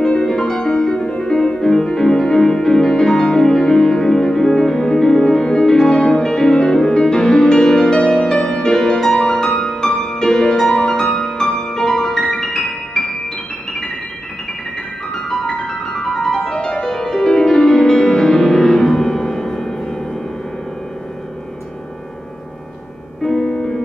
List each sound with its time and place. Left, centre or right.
0.0 s music: centre
15.1 s music: centre
23.2 s music: centre